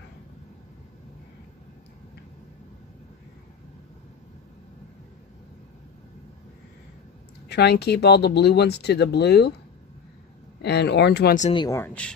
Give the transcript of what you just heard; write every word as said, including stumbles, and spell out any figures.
Try and keep all the blue ones to the blue and orange ones in the orange.